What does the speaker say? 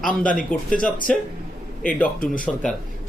আমদানি করতে যাচ্ছে এই ডক্টর সরকার।